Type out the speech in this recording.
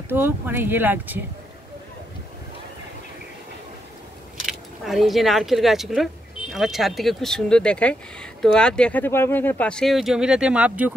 তো মানে ইয়ে লাগছে। আর এই যে নারকেল গাছগুলো আমার ছাদ থেকে খুব সুন্দর দেখায়, তো আর দেখাতে পারবো না, কারণ পাশে ওই জমিটাতে মাপ যোগ।